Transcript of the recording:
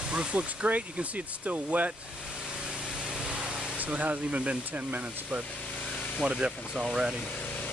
Roof looks great. You can see it's still wet. So it hasn't even been 10 minutes, but what a difference already.